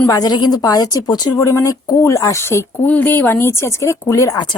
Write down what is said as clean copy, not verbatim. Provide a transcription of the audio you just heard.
বাজারে কিন্তু পাওয়া যাচ্ছে প্রচুর পরিমাণে কুল, আর সেই কুল দিয়েই বানিয়েছি আজকে কুলের আচার।